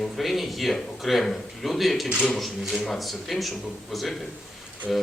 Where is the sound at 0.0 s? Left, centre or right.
Centre.